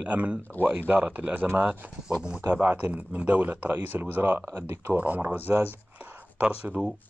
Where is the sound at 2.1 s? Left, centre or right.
Centre.